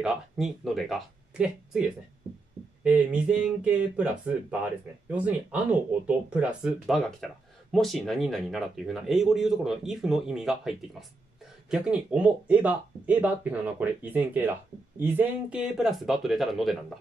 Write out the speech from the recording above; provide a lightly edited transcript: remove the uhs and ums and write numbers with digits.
が、に、のでが。で、次ですね。未然形プラスばですね。要するに、あの音プラスばが来たら、もし何々ならというふうな英語で言うところの if の意味が入ってきます。逆に、思えば、えばっていうのはこれ已然形だ。已然形プラスばと出たらのでなんだ。